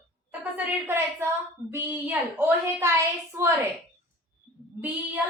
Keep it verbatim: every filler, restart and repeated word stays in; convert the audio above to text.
तर कसं रीड करायचं? बी एल ओ हे काय आहे? स्वर आहे. बी एल.